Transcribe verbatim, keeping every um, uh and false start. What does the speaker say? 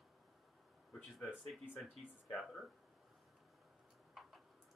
which is the safety centesis catheter.